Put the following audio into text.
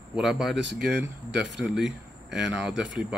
Would I buy this again? Definitely. And I'll definitely buy.